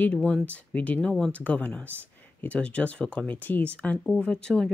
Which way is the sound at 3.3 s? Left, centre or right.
Left.